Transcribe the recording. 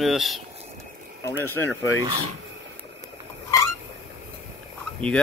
On this interface, you